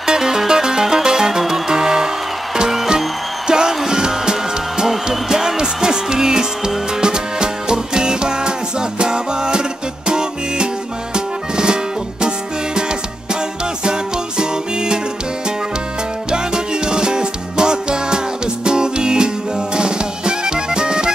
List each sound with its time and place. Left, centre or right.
0.0 s music: centre
3.4 s music: right
13.8 s music: right
16.3 s music: right